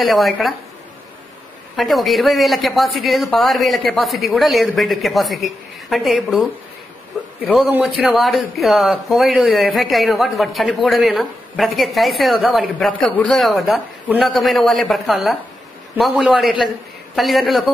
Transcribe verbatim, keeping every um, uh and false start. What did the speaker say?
లేవా ఇక్కడ? అంటే ఒక ఇరవై వేల కెపాసిటీ లేదు, పదహారు వేల కెపాసిటీ కూడా లేదు బెడ్ కెపాసిటీ. అంటే ఇప్పుడు రోగం వచ్చిన వాడు, కోవిడ్ ఎఫెక్ట్ అయిన వాడు వాడు చనిపోవడమేనా? బ్రతికే చాయిసే వద్దా? వాడికి బ్రతకకూడదా వద్దా? ఉన్నతమైన వాళ్ళే బ్రతకాలా? మామూలు వాడు ఎట్లా? తల్లిదండ్రులకు.